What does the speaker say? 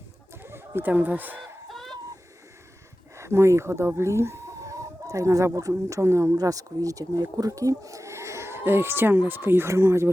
Witam Was w mojej hodowli. Tak na załączonym obrazku widzicie moje kurki. Chciałam Was poinformować, bo